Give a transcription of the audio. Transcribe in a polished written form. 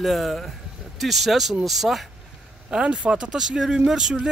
Tissas n ṣṣeḥ. Aha neffeɣ aṭas les rumeurs sur les.